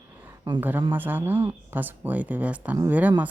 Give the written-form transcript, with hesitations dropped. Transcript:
గరం మసాలా, పసుపు అయితే వేస్తాను. వేరే మసాలా.